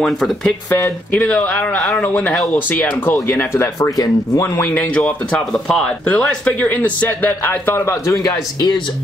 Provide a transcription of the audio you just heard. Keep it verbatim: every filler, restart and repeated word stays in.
One for the pick fed. Even though I don't know, I don't know when the hell we'll see Adam Cole again after that freaking one-winged angel off the top of the pod. But the last figure in the set that I thought about doing, guys, is